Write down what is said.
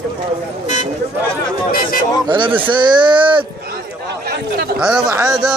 هلا بالسيد، هلا أبو حيدر.